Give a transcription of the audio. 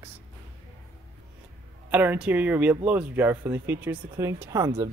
At our interior, we have loads of driver-friendly features, including tons of